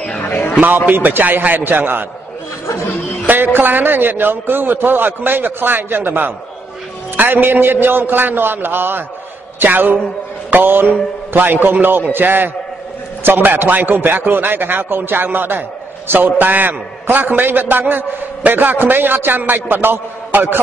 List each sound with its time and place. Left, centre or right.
0.3 s a sound: left
0.8 s a man's voice: right
3.3 s a man's voice: right